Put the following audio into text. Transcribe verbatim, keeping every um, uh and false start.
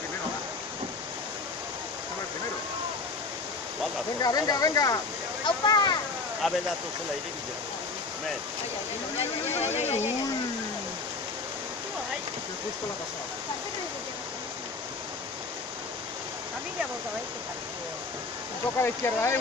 Primero, va. Estaba el primero. Venga, venga, venga. ¡Aupa! Habe datozela irekia. Hemen. Ay, ay, ay, ay, ay, ay, ay, ay. Qué justo la pasada. Familia bota bai. Un poco a la izquierda, ¿eh?